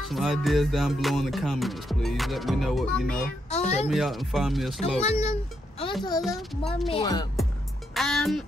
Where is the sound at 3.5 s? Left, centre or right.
Left.